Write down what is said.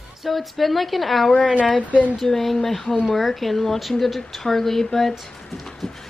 So it's been like an hour and I've been doing my homework and watching Good Charlie, but